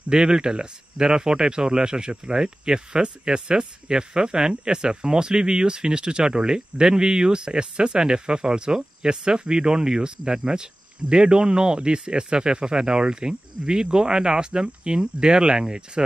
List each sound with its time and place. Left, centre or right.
0.1 s speech: right